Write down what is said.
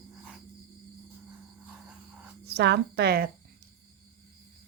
38